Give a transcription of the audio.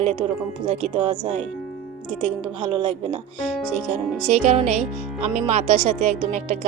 তো ওরকম পূজা কি দেওয়া যায়? দিতে কিন্তু ভালো লাগবে না। সেই কারণেই আমি মাতার সাথে একদম একটা।